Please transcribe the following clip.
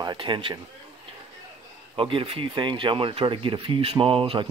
My attention. I'll get a few things. I'm going to try to get a few smalls. I can.